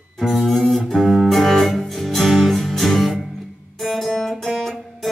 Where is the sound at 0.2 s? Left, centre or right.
Centre.